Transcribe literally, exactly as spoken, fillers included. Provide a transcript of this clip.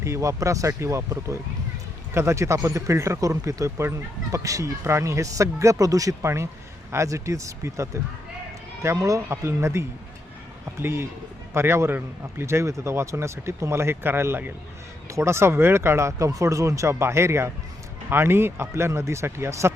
वापरासाठी वापरतोय, कदाचित आपण ते फिल्टर करून पितोय, पण पक्षी, प्राणी हे सगळं प्रदूषित पाणी as it is पितात आहे. त्यामुळं आपली नदी, आपली पर्यावरण, आपली जैवविविधता वाचवण्यासाठी तुम्हाला हे करायला लागेल. थोडासा वेळ काढा, कम्फर्ट झोनच्या बाहेर या आणि आपल्या नदीसाठी या.